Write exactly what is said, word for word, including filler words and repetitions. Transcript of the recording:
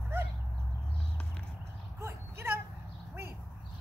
Come on. Good. Get out. Weave.